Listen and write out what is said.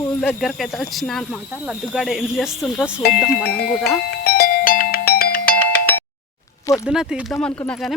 School దగ్గరికి అయితే వచ్చినా అనమాట. లడ్డుగాడు ఏం చేస్తుండ్రో చూద్దాం మనం కూడా. పొద్దున తీద్దాం అనుకున్నా కానీ.